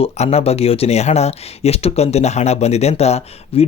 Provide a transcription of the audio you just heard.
ಅನ್ನಭಾಗ್ಯ ಯೋಜನೆಯ ಹಣ ಎಷ್ಟು ಕಂತಿನ ಹಣ ಬಂದಿದೆ ಅಂತ.